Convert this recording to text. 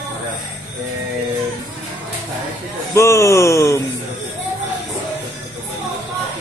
Boom!